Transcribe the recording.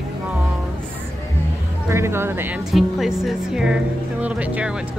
Malls. We're gonna go to the antique places here for a little bit. Jared went to